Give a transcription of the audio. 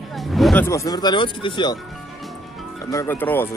Кстати, Тимош, на вертолетике ты сел? На какой-то розовый.